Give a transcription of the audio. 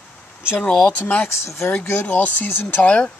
General Altimax is a very good all-season tire.